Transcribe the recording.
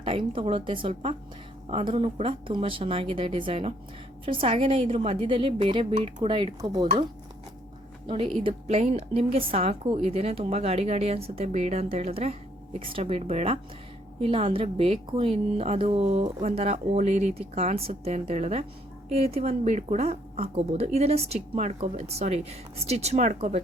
Time ತೊಗೊಳುತ್ತೆ ಸ್ವಲ್ಪ, ಆದ್ರೂ ಕೂಡ ತುಂಬ ಚೆನ್ನಾಗಿದೆ ಡಿಸೈನು ಫ್ರೆಂಡ್ಸ್. ಹಾಗೆಯೇ ಇದ್ರ ಮಧ್ಯದಲ್ಲಿ ಬೇರೆ ಬೀಡ್ ಕೂಡ ಇಟ್ಕೋಬೋದು. ನೋಡಿ, ಇದು ಪ್ಲೈನ್ ನಿಮಗೆ ಸಾಕು. ಇದೇನೇ ತುಂಬ ಗಾಡಿ ಗಾಡಿ ಅನಿಸುತ್ತೆ ಬೇಡ ಅಂತ ಹೇಳಿದ್ರೆ ಎಕ್ಸ್ಟ್ರಾ ಬೀಡ್ ಬೇಡ. ಇಲ್ಲ ಅಂದರೆ ಬೇಕು, ಇನ್ನು ಅದು ಒಂಥರ ಓಲಿ ರೀತಿ ಕಾಣಿಸುತ್ತೆ ಅಂತ ಹೇಳಿದ್ರೆ ಈ ರೀತಿ ಒಂದು ಬೀಡ್ ಕೂಡ ಹಾಕೋಬೋದು. ಇದನ್ನು ಸ್ಟಿಕ್ ಮಾಡ್ಕೋಬೇಕು, ಸಾರಿ, ಸ್ಟಿಚ್ ಮಾಡ್ಕೋಬೇಕು.